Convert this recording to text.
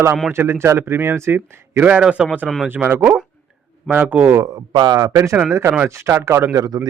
Amount చెల్లించాలి premiums. 26వ సంవత్సరం నుంచి మనకు పెన్షన్ అనేది కన్వర్ట్ స్టార్ట్ కావడం జరుగుతుంది.